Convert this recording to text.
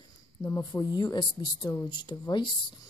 Number 4, USB storage device.